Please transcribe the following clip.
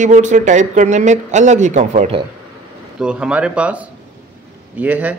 Keyboard से type करने में एक अलग ही कंफर्ट है। तो हमारे पास ये है।